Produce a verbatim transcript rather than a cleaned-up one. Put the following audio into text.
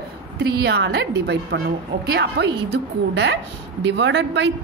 த்ரீயால் divide பண்ணுவோம். Okay, அப்போ இது கூட டிவைடட் பை.